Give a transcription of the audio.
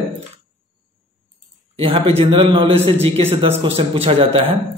यहाँ पे general knowledge से जीके से 10 क्वेश्चन पूछा जाता है।